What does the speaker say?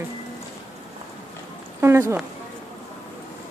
ଶୁଣ।